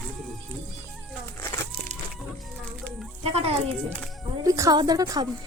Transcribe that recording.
তুই খাওয়ার দরকার খাবি।